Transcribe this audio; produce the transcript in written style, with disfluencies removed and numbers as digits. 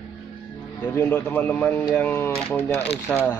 Jadi untuk teman-teman yang punya usaha.